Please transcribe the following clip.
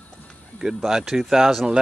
Goodbye 2011.